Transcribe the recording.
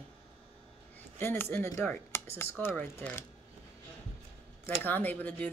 And it's in the dark. It's a skull right there. Like how I'm able to do